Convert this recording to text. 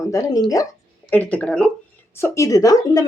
வந்தாலும் நீங்கள் எடுத்துக்கிடணும். ஸோ இதுதான் இந்த.